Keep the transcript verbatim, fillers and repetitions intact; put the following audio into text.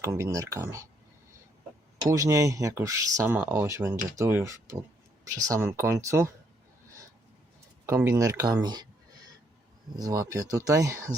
Kombinerkami. Później, jak już sama oś będzie tu już po, przy samym końcu, kombinerkami złapię tutaj.